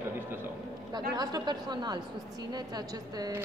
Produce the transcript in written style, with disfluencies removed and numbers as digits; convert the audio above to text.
Listă sau nu. Dar dumneavoastră personal susțineți aceste